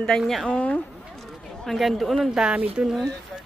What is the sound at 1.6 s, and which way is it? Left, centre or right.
Speech, centre.